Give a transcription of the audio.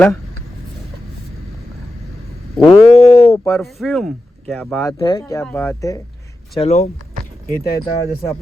ओ perfume, क्या बात है, क्या बात है. चलो, येता येता जसं.